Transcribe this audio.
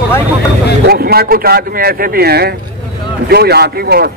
उसमें कुछ आदमी ऐसे भी हैं जो यहाँ की व्यवस्था।